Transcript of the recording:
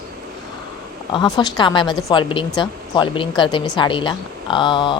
हा फर्स्ट काम आहे माझं फॉल बिडिंगचं. फॉल बिडिंग करते मी साडीला.